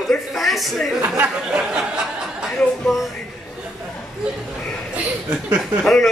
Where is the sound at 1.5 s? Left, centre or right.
Centre.